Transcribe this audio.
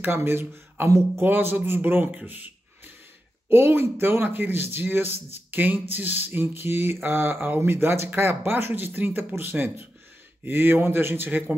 Mesmo a mucosa dos brônquios. Ou então naqueles dias quentes em que a umidade cai abaixo de 30% e onde a gente recomenda.